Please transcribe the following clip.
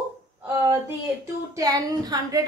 The 2, 10, 100.